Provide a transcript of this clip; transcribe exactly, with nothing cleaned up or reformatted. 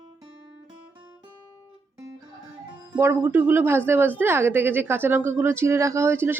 বরবটিগুলো ভাজতে ভাজতে আগে থেকে যে কাঁচা লঙ্কাগুলো চিড়ে রাখা হয়েছিল।